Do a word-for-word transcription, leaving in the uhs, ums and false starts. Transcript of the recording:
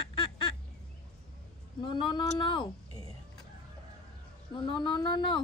No, no, no, no. Yeah. No, no, no, no, no.